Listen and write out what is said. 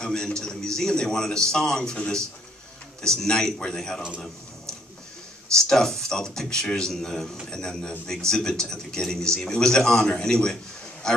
Come into the museum, they wanted a song for this night where they had all the stuff, all the pictures and then the exhibit at the Getty Museum. It was the honor. Anyway, I